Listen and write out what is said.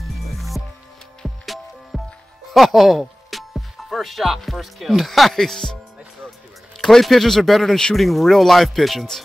Oh. First shot, first kill. Nice. Nice throw too, right? Clay pigeons are better than shooting real live pigeons.